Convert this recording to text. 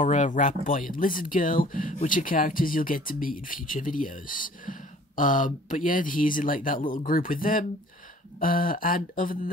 Ratboy, and Lizard Girl, which are characters you'll get to meet in future videos. But yeah, he's in like that little group with them. And other than